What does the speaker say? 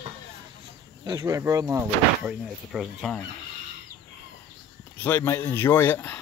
That's where my brother-in-law lives right now at the present time. So you might enjoy it.